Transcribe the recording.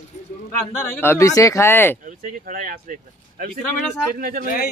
अंदर है। अभिषेक है। अभिषेक ही खड़ा है, यहाँ से देख रहा है। अभिषेक तेरी नजर में।